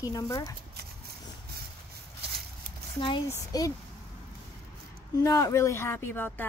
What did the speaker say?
Number. It's nice. It not really happy about that.